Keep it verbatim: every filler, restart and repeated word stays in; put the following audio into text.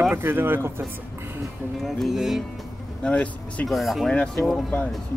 Porque le tengo desconfianza. Aquí. Dame cinco de las buenas, cinco, compadre.